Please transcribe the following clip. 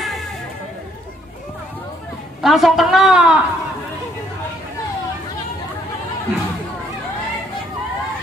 Langsung kena.